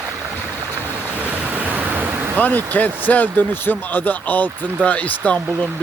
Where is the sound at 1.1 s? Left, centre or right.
Right.